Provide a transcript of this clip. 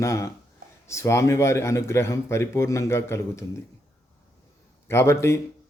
స్వామివారి అనుగ్రహం పరిపూర్ణంగా కలుగుతుంది. కాబట్టి.